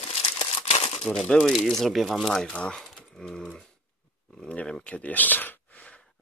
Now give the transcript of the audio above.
które były i zrobię wam live'a. Nie wiem kiedy jeszcze.